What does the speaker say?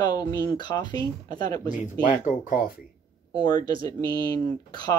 Mean coffee? I thought it was means wacko coffee. Or does it mean